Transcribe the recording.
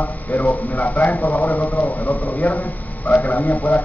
Pero me la traen por favor el otro viernes para que la niña pueda.